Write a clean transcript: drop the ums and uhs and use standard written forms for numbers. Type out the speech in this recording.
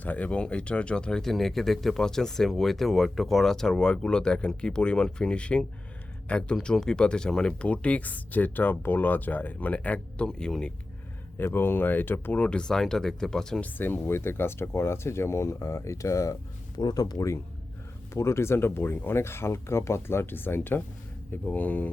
এবং এটার যথারীতি নেকে দেখতে পাচ্ছেন সেম ওয়েতে ওয়ার্কটা করা আছে। আর ওয়ার্কগুলো দেখেন কি পরিমাণ ফিনিশিং, একদম চমকি পাচ্ছে, মানে বুটিক্স যেটা বলা যায়, মানে একদম ইউনিক। এবং এটা পুরো ডিজাইনটা দেখতে পাচ্ছেন সেম ওয়েতে কাজটা করা আছে। যেমন এটা পুরোটা বোরিং, পুরো ডিজাইনটা বোরিং, অনেক হালকা পাতলা ডিজাইনটা। এবং